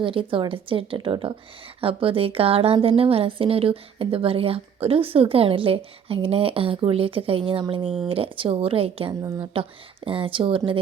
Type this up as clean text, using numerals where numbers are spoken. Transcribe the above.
തുടച്ചിട്ടിട്ടു കേട്ടോ. അപ്പോൾ ഇത് കാണാൻ തന്നെ മനസ്സിനൊരു എന്താ പറയുക ഒരു സുഖമാണല്ലേ. അങ്ങനെ കുളിയൊക്കെ കഴിഞ്ഞ് നമ്മൾ നേരെ ചോറ് കഴിക്കാൻ നിന്നു കേട്ടോ. ചോറിന്.